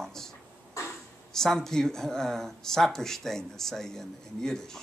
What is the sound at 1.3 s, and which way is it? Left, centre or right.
Speech, centre.